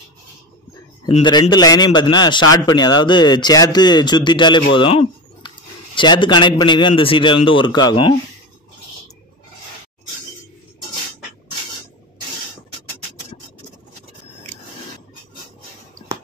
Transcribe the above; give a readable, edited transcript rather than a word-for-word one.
இந்த ரெண்டு லைனையும் பார்த்தீங்கன்னா ஷார்ட் பண்ணி, அதாவது சேர்த்து சுற்றிட்டாலே போதும். சேர்த்து கனெக்ட் பண்ணிருக்க அந்த சீரியல் வந்து ஒர்க் ஆகும்.